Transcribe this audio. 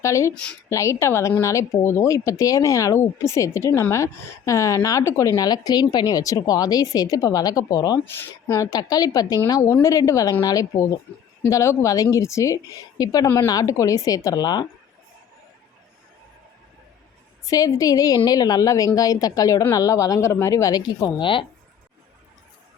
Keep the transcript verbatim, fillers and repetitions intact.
தக்காளி லைட்டாக வதங்கினாலே போதும். இப்போ தேவையான அளவு உப்பு சேர்த்துட்டு நம்ம நாட்டுக்கோழி நல்லா க்ளீன் பண்ணி வச்சுருக்கோம், அதையும் சேர்த்து இப்போ வதக்க போகிறோம். தக்காளி பார்த்திங்கன்னா ஒன்று ரெண்டு வதங்கினாலே போதும். இந்த அளவுக்கு வதங்கிருச்சு. இப்போ நம்ம நாட்டுக்கோழியை சேர்த்துடலாம். சேர்த்துட்டு இதே எண்ணெயில் நல்லா வெங்காயம் தக்காளியோட நல்லா வதங்குற மாதிரி வதக்கிக்கோங்க.